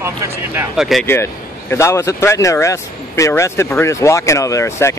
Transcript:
I'm fixing it now. Okay, good. Because I was threatened to be arrested for just walking over there a second.